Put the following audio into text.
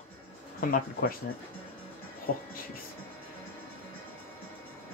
I'm not gonna question it. Oh, jeez.